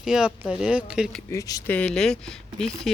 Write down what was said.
Fiyatları 43 TL bir fiyat.